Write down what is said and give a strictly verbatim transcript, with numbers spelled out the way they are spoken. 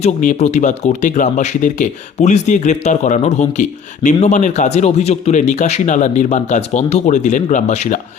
অভিযোগ নিয়ে প্রতিবাদ করতে গ্রামবাসীদেরকে পুলিশ দিয়ে গ্রেপ্তার করানোর হুমকি। নিম্নমানের কাজের অভিযোগ তুলে নিকাশি নালার নির্মাণ কাজ বন্ধ করে দিলেন গ্রামবাসীরা।